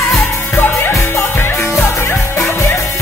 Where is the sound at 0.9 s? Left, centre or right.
Left.